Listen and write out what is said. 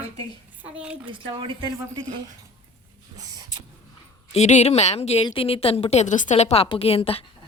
ಸರಿ ಆಯ್ತು. ಬಿಸ್ಲ ಹೊಡಿತಲ್ಲಿ ಬಂದ್ಬಿಟ್ಟಿದ್ವಿ. ಇರು ಇರು, ಮ್ಯಾಮ್ಗೆ ಹೇಳ್ತೀನಿ ತಂದ್ಬಿಟ್ಟು ಎದುರಿಸ್ತಾಳೆ ಪಾಪುಗೆ ಅಂತ.